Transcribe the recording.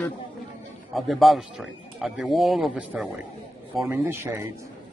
At the balustrade, at the wall of the stairway, forming the shades.